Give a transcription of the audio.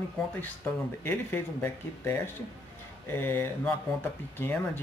Em conta standard. Ele fez um backtest numa conta pequena de